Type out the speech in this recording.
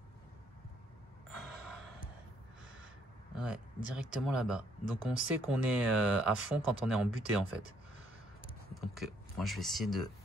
Ouais, directement là-bas. Donc on sait qu'on est à fond quand on est en butée en fait. Donc moi je vais essayer de